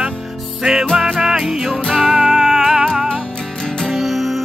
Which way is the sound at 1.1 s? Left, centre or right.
Centre.